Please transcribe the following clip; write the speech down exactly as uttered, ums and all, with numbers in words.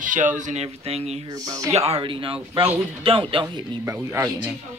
Shows and everything in here, bro. You already know, bro. Don't don't hit me, bro. You already know.